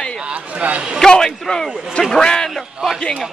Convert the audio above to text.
Going through to grand fucking